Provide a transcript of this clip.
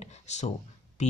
So P.